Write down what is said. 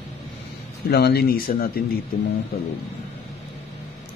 Kailangan linisan natin dito mga kalog.